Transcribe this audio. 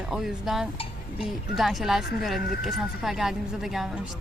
O yüzden bir Düden Şelalesi'ni görelim dedik. Geçen sefer geldiğimizde de gelmemiştik.